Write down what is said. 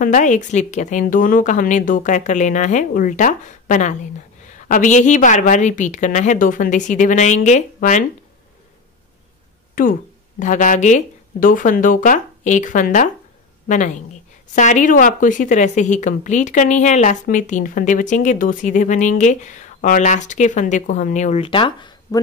फंदा एक स्लिप किया था, इन दोनों का हमने दो कर लेना है, उल्टा बना लेना। अब यही बार बार रिपीट करना है। दो फंदे सीधे बनाएंगे, 1 2, धागा आगे, दो फंदों का एक फंदा बनाएंगे। सारी रो आपको इसी तरह से ही कंप्लीट करनी है। लास्ट में 3 फंदे बचेंगे, दो सीधे बनेंगे और लास्ट के फंदे को हमने उल्टा।